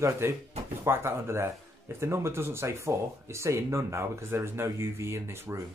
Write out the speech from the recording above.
You got to do is whack that under there. If the number doesn't say 4, it's saying none now because there is no UV in this room.